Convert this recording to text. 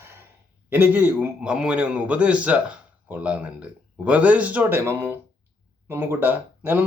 എനിക്ക് മമ്മുവിനെ ഒന്ന് ഉപദേശിച്ച കൊള്ളാമെന്നുണ്ട്. ഉപദേശിച്ചോട്ടെ മമ്മുക്കുട്ടാ, ഞാനൊന്ന്.